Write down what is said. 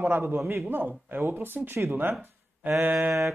Namorada do amigo? Não, é outro sentido, né?